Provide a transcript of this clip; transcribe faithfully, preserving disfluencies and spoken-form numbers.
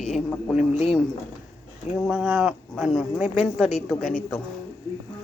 Makulimlim. Yung mga ano, may benta dito ganito.